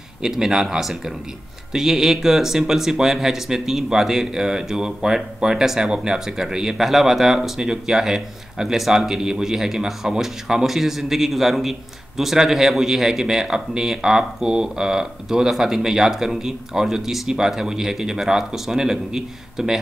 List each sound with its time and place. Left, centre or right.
0.2 s speech: centre